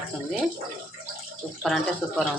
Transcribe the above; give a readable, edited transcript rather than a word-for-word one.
వస్తుంది. సూపర్ అంటే సూపర్.